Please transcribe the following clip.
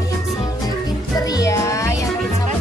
Yang soleh, pinter ya, yang nurut sama.